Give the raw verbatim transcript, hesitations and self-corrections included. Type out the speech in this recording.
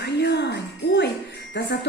Глянь, ой, та за.